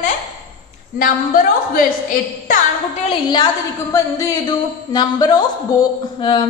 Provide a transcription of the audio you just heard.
Number of girls, 8 ആൺകുട്ടികൾ ഇല്ലാതിരിക്കുമ്പോൾ എന്ത് ചെയ്തു? Number of